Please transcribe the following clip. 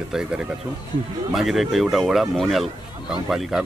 तय गरेका छौँ। बाँकी रहेको एउटा वडा मौन्याल गाउँपालिका।